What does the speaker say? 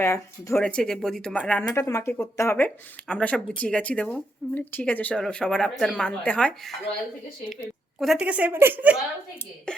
ধরেছে যে বৌদি তোমার রান্নাটা তোমাকে করতে হবে, আমরা সব গুছিয়ে গাছিয়ে দেবো। আমি বলি, ঠিক আছে চলো, সবার আবদার মানতে হয়। রয়্যাল থেকে শেফ। কোথা থেকে সেভ? রয়্যাল থেকে।